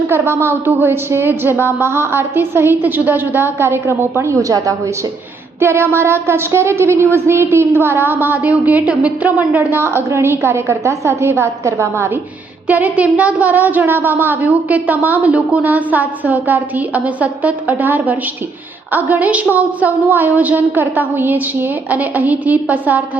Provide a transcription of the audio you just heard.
કરવામાં આવતું હોય છે, જેમાં મહાઆરતી સહિત જુદા જુદા કાર્યક્રમો પણ યોજાતા હોય છે. ત્યારે અમારા કચ્છ ટીવી ન્યૂઝની ટીમ દ્વારા મહાદેવ ગેટ મિત્ર મંડળના અગ્રણી કાર્યકર્તા સાથે વાત કરવામાં આવી, ત્યારે તેમના દ્વારા જણાવવામાં આવ્યું કે તમામ લોકોના સાથ સહકારથી અમે સતત 18 વર્ષથી આ ગણેશ મહોત્સવનું આયોજન કરતા હોઈએ છીએ અને અહીંથી પસાર થતા.